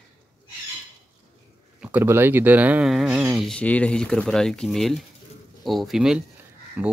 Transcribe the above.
करबलाई किधर हैं? ये रही जी करबलाई की मेल, ओ फीमेल। वो।